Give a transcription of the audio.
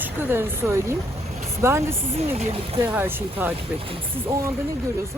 Şu kadarını söyleyeyim. Ben de sizinle birlikte her şeyi takip ettim. Siz o anda ne görüyorsanız.